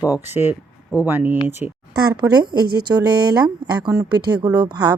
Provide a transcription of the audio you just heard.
বক্সের ও বানিয়েছে। তারপরে এই যে চলে এলাম, এখন পিঠেগুলো ভাপ।